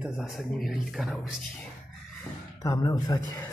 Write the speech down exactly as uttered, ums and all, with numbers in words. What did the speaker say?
Ta zásadní vyhlídka na Ústí. Tamhle odsaď.